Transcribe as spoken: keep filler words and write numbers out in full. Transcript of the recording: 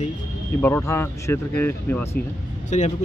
ये बरोठा क्षेत्र के निवासी हैं। सर, यहाँ पे।